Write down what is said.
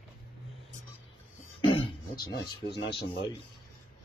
Looks nice. Feels nice and light.